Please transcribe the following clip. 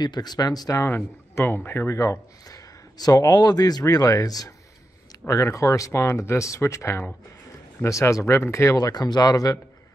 Keep expense down, and boom, here we go. So all of these relays are going to correspond to this switch panel. And this has a ribbon cable that comes out of it.